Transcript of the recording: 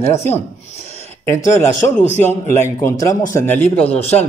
Generación. Entonces la solución la encontramos en el libro de los Salmos.